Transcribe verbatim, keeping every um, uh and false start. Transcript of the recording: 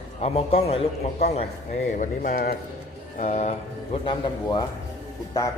เอามองกล้องหน่อยลูกมองกล้องหน่อยนี่วันนี้มา เอ่อรดน้ำดำหัวคุณตา